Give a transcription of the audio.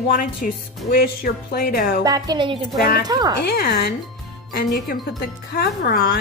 Wanted to squish your Play-Doh back in, and you can put on the top. In, and you can put the cover on.